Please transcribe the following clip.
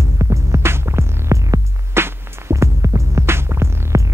(no speech)